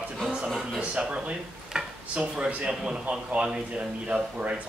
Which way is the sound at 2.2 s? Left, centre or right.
Right.